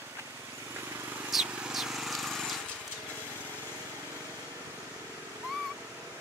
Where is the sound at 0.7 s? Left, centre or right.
Right.